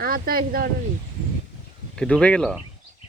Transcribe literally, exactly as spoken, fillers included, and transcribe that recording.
আমার তো এসে দরকারই। কি ডুবে গেল?